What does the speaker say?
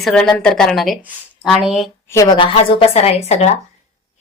सगळं नंतर करणार आहे. आणि हे बघा, हा जो पसारा आहे सगळा.